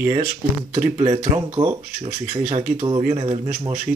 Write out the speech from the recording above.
Y es un triple tronco, si os fijáis aquí todo viene del mismo sitio.